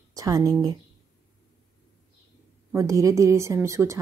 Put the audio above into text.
छानेंगे और धीरे धीरे से हम इसको।